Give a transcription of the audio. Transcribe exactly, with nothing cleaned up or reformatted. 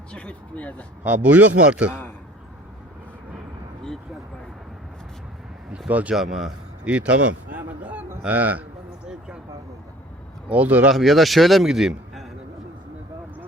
Çıkıp gitmeye de. Ha bu yok mu artık? Ha. Yiğitler Parkı. İkbal Cami ha. İyi tamam. Ha, ben daha He. Bana da İkbal Parkı oldu. Oldu Rahmi ya da şöyle mi gideyim? Ha, ben.